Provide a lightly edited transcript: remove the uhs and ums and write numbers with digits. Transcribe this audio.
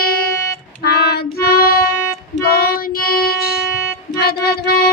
পা ধা গণেশ ধা ধা ধা।